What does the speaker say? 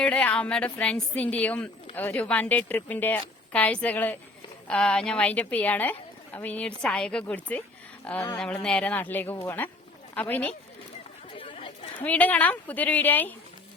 അമ്മയുടെ ഫ്രണ്ട്സിന്റെയും ഒരു one day ട്രിപ്പിന്റെ കാഴ്ചകള് ഞാൻ വൈൻഡപ്പ് ചെയ്യാണ്. അപ്പൊ ഇനി ഒരു ചായയൊക്കെ കുടിച്ച് നമ്മൾ നേരെ നാട്ടിലേക്ക് പോവാണ്. അപ്പൊ ഇനി വീണ്ടും കാണാം പുതിയൊരു വീഡിയോ ആയി.